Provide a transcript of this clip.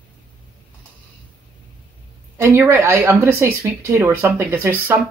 And you're right. I'm going to say sweet potato or something because there's